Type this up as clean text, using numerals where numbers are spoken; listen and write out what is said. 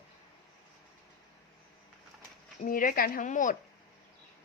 มีด้วยกันทั้งหมด